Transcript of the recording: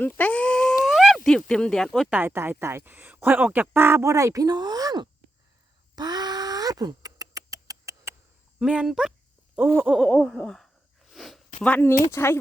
เต็มทิบเต็มแดนโอ้ยตายตายตายข่อยออกจากป่าบ่ได้พี่น้อง ป้าดพุ่น แมนบัดโอ้โอ้โอ้โอ้ วันนี้ใช้